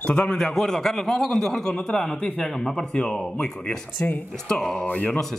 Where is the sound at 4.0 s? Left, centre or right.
Left.